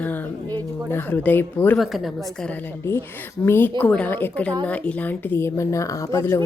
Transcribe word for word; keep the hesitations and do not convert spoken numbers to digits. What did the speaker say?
నా హృదయపూర్వక నమస్కారాలండి. మీకు కూడా ఎక్కడన్నా ఇలాంటిది ఏమన్నా ఆపదలో.